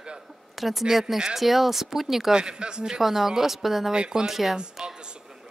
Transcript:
трансцендентных тел спутников Верховного Господа на Вайкунтхе.